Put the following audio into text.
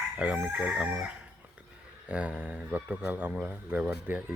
আগামীকাল আমরা গতকাল আমরা লেবার দেওয়া এই।